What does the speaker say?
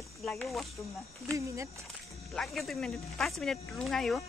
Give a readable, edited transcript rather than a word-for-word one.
लाग्यो वासरुममा। 2 मिनट लाग्यो, 2 minute 5 minute रुँगायो।